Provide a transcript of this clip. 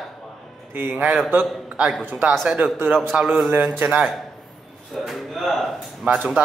Thì ngay lập tức ảnh của chúng ta sẽ được tự động sao lưu lên trên này. Mà chúng ta.